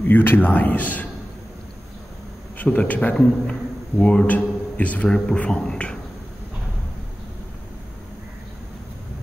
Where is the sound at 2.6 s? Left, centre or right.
Left.